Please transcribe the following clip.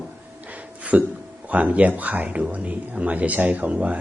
ฝึกความแยบคายดูนี้อามาจะใช้คำว่า